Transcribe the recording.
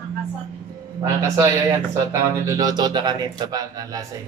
Mga kasoy, ayan. So, tama niluluto da kanita, balu na lasa ini.